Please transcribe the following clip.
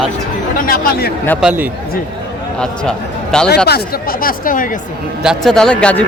আচ্ছা। ওটা নেপালি। নেপালি। জি। আচ্ছা, তাহলে যাচ্ছে। পাঁচটা হয়ে গেছে। যাচ্ছে তাহলে গাজীপুর।